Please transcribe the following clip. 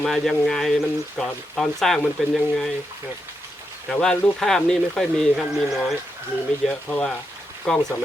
มายังไงมันก่อนตอนสร้างมันเป็นยังไงครับ แต่ว่ารูปภาพนี่ไม่ค่อยมีครับมีน้อยมีไม่เยอะ เพราะว่ากล้องสมัย